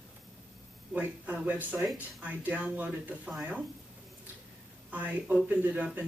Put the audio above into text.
website. I downloaded the file. I opened it up in